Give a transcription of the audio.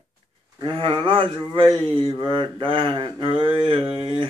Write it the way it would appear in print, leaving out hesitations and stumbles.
Naas bay badhahan hoy hoy.